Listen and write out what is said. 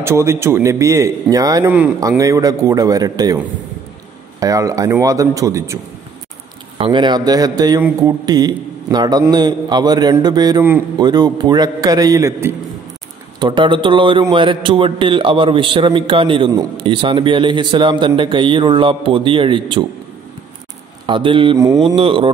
ചോദിച്ചു, നബിയെ, ഞാനും അങ്ങയുടെ കൂടെ വരട്ടെയോ? അയാൾ അനുവാദം ചോദിച്ചു. അങ്ങനെ അദ്ദേഹത്തെയും കൂട്ടി നടന്ന് അവർ രണ്ടുപേരും ഒരു പുഴക്കരയിലെത്തി. തൊട്ടടുത്തുള്ള ഒരു മരച്ചുവട്ടിൽ അവർ വിശ്രമിക്കാനിരുന്നു. ഈസാ നബി അലൈഹിസ്സലാം തന്റെ കയ്യിലുള്ള പൊതിയഴിച്ചു. അതിൽ 3